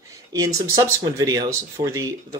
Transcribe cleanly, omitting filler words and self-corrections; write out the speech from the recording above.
In some subsequent videos for the